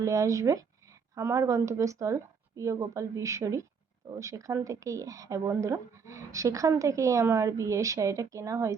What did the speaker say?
চলে আসবে আমার গন্তব্যস্থল প্রিয় গোপাল বিশরী। তো সেখান থেকেই, হ্যাঁ বন্ধুরা, সেখান থেকেই আমার বিয়ের শাড়িটা কেনা হয়েছে।